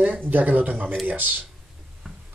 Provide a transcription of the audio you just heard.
Ya que lo tengo a medias.